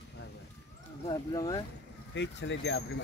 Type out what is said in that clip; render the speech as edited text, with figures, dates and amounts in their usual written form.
Hei, chale dia.